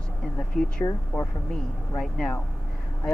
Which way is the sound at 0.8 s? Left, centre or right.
Left.